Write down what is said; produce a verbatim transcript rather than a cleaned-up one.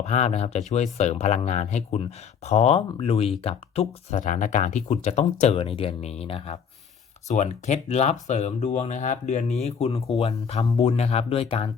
ภาพนะครับ จะช่วยเสริมพลังงานให้คุณพร้อมลุยกับทุกสถานการณ์ที่คุณจะต้องเจอในเดือนนี้นะครับ ส่วนเคล็ดลับเสริมดวงนะครับ เดือนนี้คุณควรทำบุญนะครับ ด้วยการ